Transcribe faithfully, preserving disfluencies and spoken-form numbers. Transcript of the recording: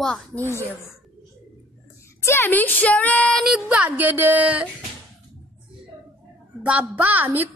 Wà ní ìyẹ̀wù. Tí èmi ń ṣeré ní gbàgede, bàbá mi.